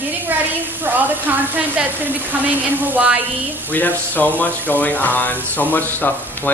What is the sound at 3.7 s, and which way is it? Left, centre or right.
Speech, left.